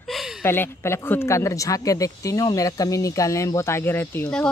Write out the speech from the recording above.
पहले खुद का अंदर झांक के देखती नहीं हो, मेरा कमी निकालने में बहुत आगे रहती हो।